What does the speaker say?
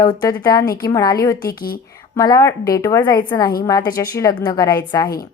उत्तर देताना निकी म्हणाली होती की मला डेटवर जायचं नाही, मला त्याच्याशी लग्न करायचं आहे.